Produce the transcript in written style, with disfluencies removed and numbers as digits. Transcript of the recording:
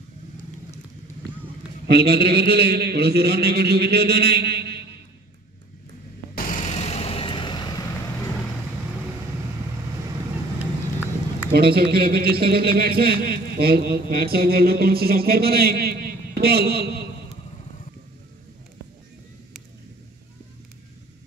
ହାଲକା ହାତରେ କରିଦେଲେ, କୌଣସି ରନ୍ ରେକର୍ଡ ଯୋଉ କିଛି ନାହିଁ। ବଡ଼ ସଟ୍ ଖେଳିବା ପାଇଁ ଚେଷ୍ଟା କରିଥିଲେ batsman, ball bat ସହ ବଲର କୌଣସି ସମ୍ପର୍କ ନାହିଁ। ବଲ୍।